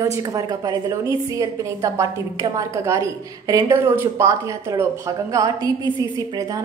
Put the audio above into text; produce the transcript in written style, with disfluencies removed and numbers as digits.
నియోజకవర్గ పరిధిలోని సీఎల్పీ నేత భట్టి విక్రమార్క గారి రెండో రోజు పాదయాత్రలో భాగంగా టీపీసీసీ ప్రధాన